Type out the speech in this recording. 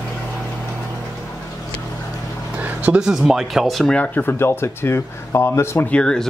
So this is my calcium reactor from Deltek 2. This one here is